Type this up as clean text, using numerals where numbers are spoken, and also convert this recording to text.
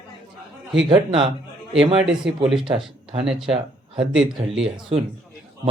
ही घटना MIDC police ठाण्याच्या हद्दीत घडली असून.